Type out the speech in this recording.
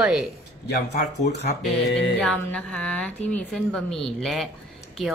ย ยำฟาสต์ฟู้ดครับ เป็นยำนะคะ ที่มีเส้นบะหมี่และเกี๊ยว